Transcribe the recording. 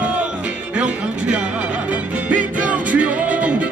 Meu candear encandeou.